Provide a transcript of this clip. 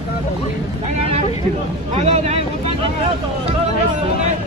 来来来，好了，来，我帮你。